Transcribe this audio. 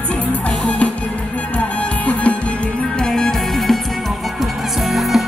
ทิ้งไปคงไม่เกินไม่ไกลคนไม่ดีไม่ไกลรักที่จะบอกว่าคนฉัน